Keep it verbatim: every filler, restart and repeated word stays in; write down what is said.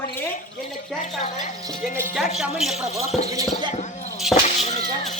என்னை கேட்காம என்னை கேட்காம நீ எப்பட போலாம்? என்னை கே என்னை கேட்க.